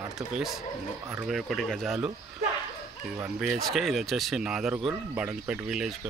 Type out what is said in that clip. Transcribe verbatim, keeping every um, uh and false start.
North face, అరవై ఒకటి గజాలు. ఇది వన్ బిహెచ్కే. ఇది వచ్చేసి నాదర్గుల్ బడంగ్పేట్ విలేజ్.